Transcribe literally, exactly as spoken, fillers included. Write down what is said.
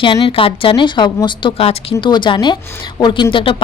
কাজ জানে, সমস্ত কাজ কিন্তু ও জানে। ওর কিন্তু একটা।